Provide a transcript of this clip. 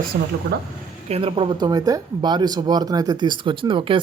చేస్తున్నట్లు కూడా కేంద్ర ప్రభుత్వం అయితే భారీ శుభవార్తను అయితే తీసుకొచ్చింది. ఒకే.